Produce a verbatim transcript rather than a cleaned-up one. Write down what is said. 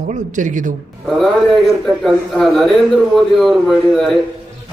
ಜರುಗಿದವು. ಪ್ರಧಾನಿಯಾಗಿರ್ತಕ್ಕಂತಹ ನರೇಂದ್ರ ಮೋದಿ ಅವರು ಮಾಡಿದ್ದಾರೆ.